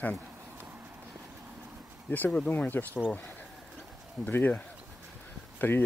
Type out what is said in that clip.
Если вы думаете, что 2, 3.